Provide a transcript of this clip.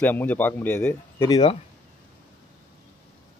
மூஞ்ச பார்க்க முடியாது, தெரியுதா?